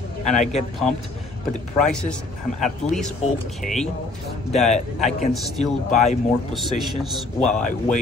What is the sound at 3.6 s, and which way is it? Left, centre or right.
Speech, left.